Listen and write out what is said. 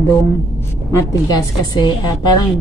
Matigas kasi parang